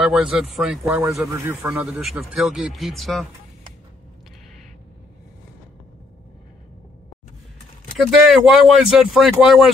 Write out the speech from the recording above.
YYZ Frank, YYZ Review for another edition of Tailgate Pizza. Good day, YYZ Frank, YYZ.